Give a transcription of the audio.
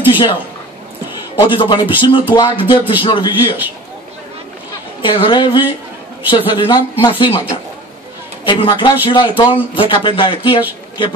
Τυχαίο ότι το Πανεπιστήμιο του Άγκντερ της Νορβηγίας εδρεύει σε θερινά μαθήματα επί μακρά σειρά ετών, 15 ετίας και